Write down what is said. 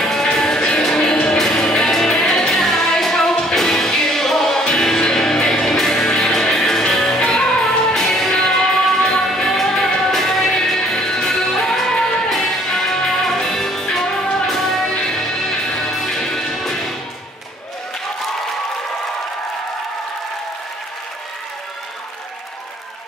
(no speech)